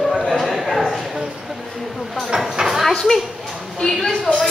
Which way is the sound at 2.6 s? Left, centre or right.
Centre.